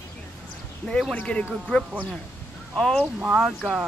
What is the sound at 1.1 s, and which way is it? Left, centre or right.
Speech, centre.